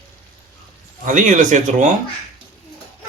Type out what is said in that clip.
அதையும் இதில் சேர்த்துருவோம்.